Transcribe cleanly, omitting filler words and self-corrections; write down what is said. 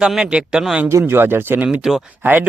તમને ટ્રેક્ટરનું એન્જિન જોવા જશે અને મિત્રો.